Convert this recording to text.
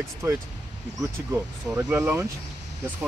Next to it, you're good to go. So regular launch, just hold.